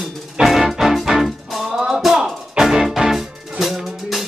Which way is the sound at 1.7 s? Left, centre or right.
Centre.